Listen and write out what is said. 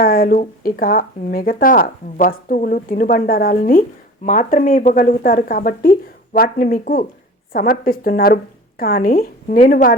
ఇక మిగతా వస్తువులు తినుబండారాలని మాత్రమే ఇవ్వగలుగుతారు కాబట్టి వాటిని మీకు సమర్పిస్తున్నారు. కానీ నేను వారి